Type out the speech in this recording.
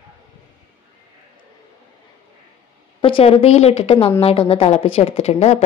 ഇപ്പോൾ ചെറുതീയിലിട്ടിട്ട് നന്നായിട്ടൊന്ന് തിളപ്പിച്ചെടുത്തിട്ടുണ്ട്. അപ്പോൾ